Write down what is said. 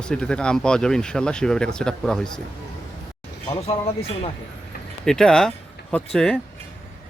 এটা থেকে আম পাওয়া যাবে ইনশাল্লাহ, সেভাবে এটাকে সেট আপ করা হয়েছে। ভালো সারাটা দিছে ওনাকে। এটা হচ্ছে।